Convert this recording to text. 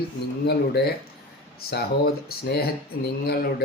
നിങ്ങളുടെ.